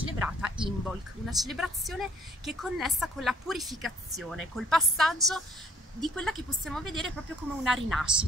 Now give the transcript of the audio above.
Celebrata Imbolc, una celebrazione che è connessa con la purificazione, col passaggio di quella che possiamo vedere proprio come una rinascita.